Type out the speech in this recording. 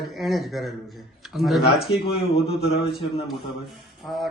એણે જ કરેલું છે. રાજકીય કોઈ હોદ્દો ધરાવે છે એમના મોટાભાઈ? આ.